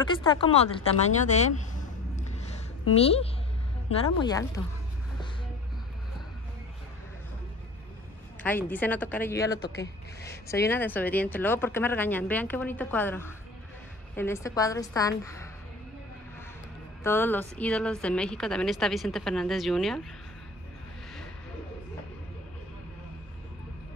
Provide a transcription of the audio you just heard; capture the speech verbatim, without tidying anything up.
Creo que está como del tamaño de mí. No era muy alto. Ay, dice no tocar y yo ya lo toqué. Soy una desobediente. Luego, ¿por qué me regañan? Vean qué bonito cuadro. En este cuadro están todos los ídolos de México. También está Vicente Fernández junior